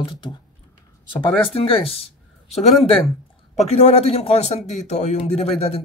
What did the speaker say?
To 2. So, parehas din, guys. So, ganun din. Pag kinuha natin yung constant dito o yung dinivide natin.